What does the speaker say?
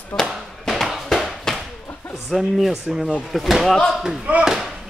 Замес именно такой адский.